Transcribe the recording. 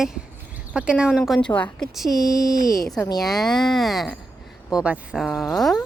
밖에 나오는 건 좋아. 그치, 섬이야. 뭐 봤어?